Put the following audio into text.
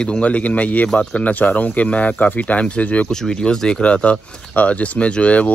दूंगा, लेकिन मैं ये बात करना चाह रहा हूँ कि मैं काफ़ी टाइम से जो है कुछ वीडियोस देख रहा था जिसमें जो है वो।